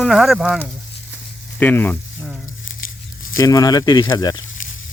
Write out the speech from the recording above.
হারে ভাঙ। 3 মন। 3 মন হলে 30,000।